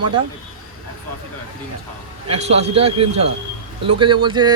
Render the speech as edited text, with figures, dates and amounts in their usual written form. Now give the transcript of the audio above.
180 টাকা ক্রিম ছাড়া। লোকে যে বলছে।